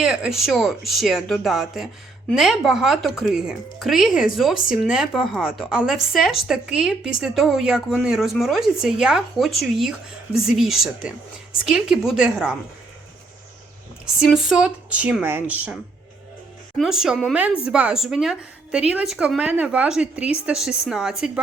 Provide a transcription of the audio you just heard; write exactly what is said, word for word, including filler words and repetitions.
Що ще додати? Небагато криги. Криги зовсім небагато. Але все ж таки, після того, як вони розморозяться, я хочу їх взвішати. Скільки буде грам? сімсот чи менше. Ну що, момент зважування. Тарілочка в мене важить триста шістнадцять.